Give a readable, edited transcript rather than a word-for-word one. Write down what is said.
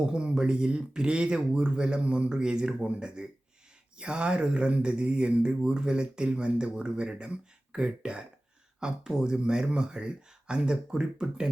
போகும் வழியில் பிரேத ஊர்வலம் ஒன்று எதிர்கொண்டது. யார் இறந்தது என்று ஊர்வலத்தில் வந்த ஒருவரிடம் கேட்டார். அப்போது மருமகள் அந்த குறிப்பிட்ட.